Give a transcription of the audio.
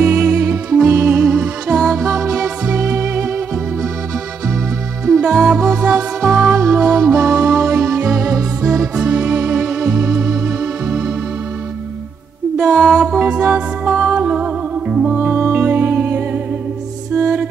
Letnih čakam jesen, da bo zaspalo moje srce. Da bo zaspalo moje srce.